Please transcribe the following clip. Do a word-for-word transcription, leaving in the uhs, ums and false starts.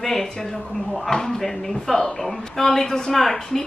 Vet jag att jag kommer ha användning för dem. Jag har en liten sån här knipp.